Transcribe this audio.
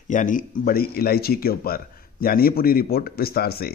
यानी बड़ी इलायची के ऊपर। जानिए पूरी रिपोर्ट विस्तार से।